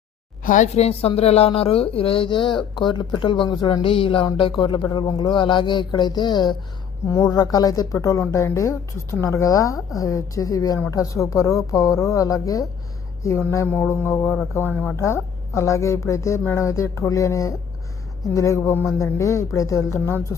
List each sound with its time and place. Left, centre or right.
0.4 s a woman's voice: left; by 20.3 s centre